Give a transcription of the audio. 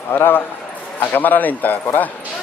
Ahora a cámara lenta, Corá.